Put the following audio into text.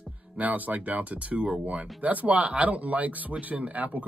Now it's like down to 2 or 1. That's why I don't like switching Apple.